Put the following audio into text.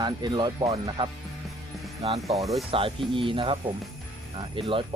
าน เอ็น100 ปอนด์นะครับ งานต่อด้วยสาย PE นะครับผม เอ็น100 ป